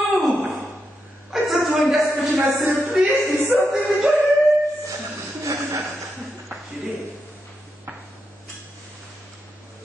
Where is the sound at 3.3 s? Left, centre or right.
Right.